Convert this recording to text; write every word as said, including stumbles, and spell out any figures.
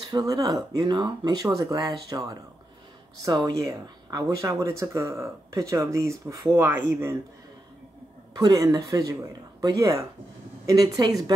Fill it up, you know. Make sure it's a glass jar though. So yeah, I wish I would have took a, a picture of these before I even put it in the refrigerator. But yeah, and it tastes better.